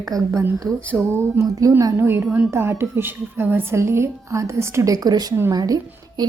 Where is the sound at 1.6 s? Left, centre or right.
Right.